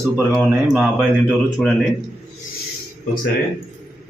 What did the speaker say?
సూపర్గా ఉన్నాయి. మా అబ్బాయి తింటారు చూడండి ఒకసారి.